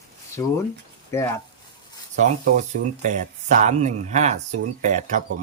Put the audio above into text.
08 สองตัว08 31508ครับผม